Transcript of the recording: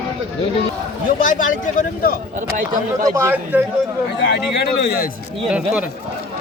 ইয়ো ভাই বাড়িতে করেন তো। আরে বাইতে আমরা বাইতে। আইডি কার্ড লই আইছি। করেন।